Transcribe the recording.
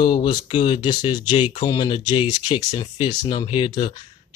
What's good? This is Jay Coleman of Jay's Kicks and Fits, and I'm here to